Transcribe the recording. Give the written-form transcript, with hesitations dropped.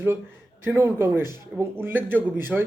তৃণমূল কংগ্রেস। এবং উল্লেখযোগ্য বিষয়।